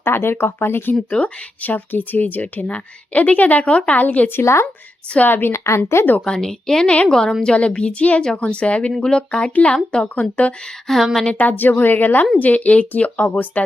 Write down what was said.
তাদের কপালে কিন্তু সব কিছুই জোটে না। এদিকে দেখো, কাল গেছিলাম সয়াবিন আনতে দোকানে, এনে গরম জলে ভিজিয়ে যখন সয়াবিনগুলো কাটলাম তখন তো মানে তাজ্জব হয়ে গেলাম যে এ কি অবস্থা।